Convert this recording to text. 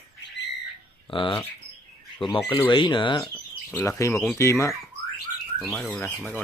Rồi một cái lưu ý nữa là khi mà con chim á, mấy con.